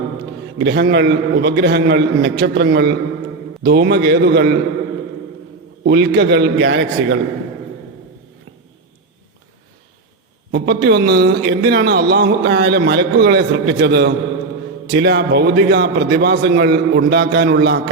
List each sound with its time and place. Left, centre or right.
0.6 s a man's voice: right
5.8 s a man's voice: right
10.5 s a man's voice: right